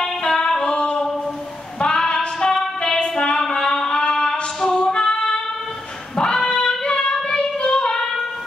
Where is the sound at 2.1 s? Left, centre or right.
Left.